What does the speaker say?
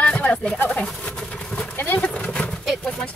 And what else did I get? Oh, okay. And then it was lunch.